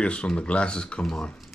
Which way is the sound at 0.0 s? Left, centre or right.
Left.